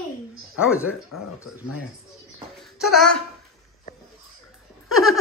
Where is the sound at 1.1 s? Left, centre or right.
Left.